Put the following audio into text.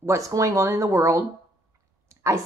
what's going on in the world. I